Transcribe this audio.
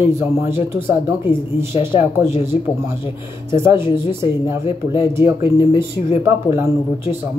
Ils ont mangé tout ça, donc ils cherchaient encore Jésus pour manger. C'est ça, Jésus s'est énervé pour leur dire que ne me suivez pas pour la nourriture seulement.